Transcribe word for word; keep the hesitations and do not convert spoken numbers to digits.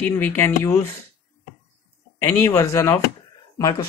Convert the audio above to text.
We can use any version of Microsoft.